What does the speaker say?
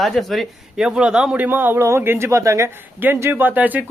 ராஜேஸ்வரி எவ்வளவுதான் முடியுமோ அவ்வளவும் கெஞ்சி பார்த்தாங்க. கெஞ்சி பார்த்தாச்சு.